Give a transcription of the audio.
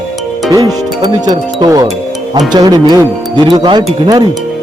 Best furniture store. आमच्याकडे मिळेल दीर्घकाळ टिकणारी.